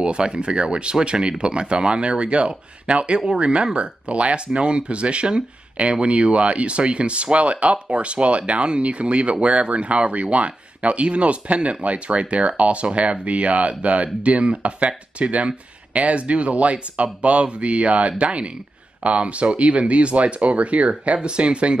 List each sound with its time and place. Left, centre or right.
0.0 s speech: right
21.3 s speech: right